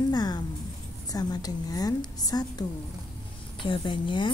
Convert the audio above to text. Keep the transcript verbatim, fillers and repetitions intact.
enam sama dengan satu. Jawabannya.